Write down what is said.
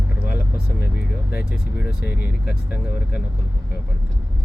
వాళ్ళ కోసమే వీడియో. దయచేసి వీడియో షేర్ చేయండి, ఖచ్చితంగా ఎవరికైనా ఒకరికి ఉపయోగపడుతుంది.